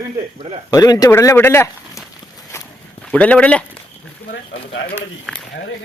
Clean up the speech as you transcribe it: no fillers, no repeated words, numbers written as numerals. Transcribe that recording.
ഒരു മിനിറ്റ്, വിടല്ലേ വിടല്ലേ വിടല്ലേ വിടല്ലേ.